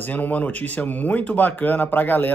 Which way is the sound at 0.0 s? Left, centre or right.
Left.